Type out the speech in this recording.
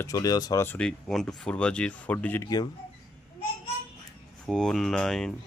চলে যাও সরাসরি 1 to 4 বাজির 4 digit game 49।